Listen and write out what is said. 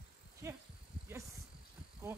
Here. Yes. Go.